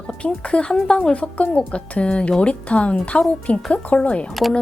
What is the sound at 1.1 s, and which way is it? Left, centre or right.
A woman's voice, left.